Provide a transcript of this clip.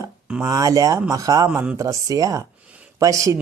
മാല മഹാമന്ത്രസ്യ.